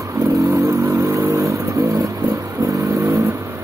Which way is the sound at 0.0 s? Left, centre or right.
Right.